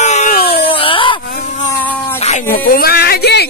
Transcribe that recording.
Aing mah kumaha anjing.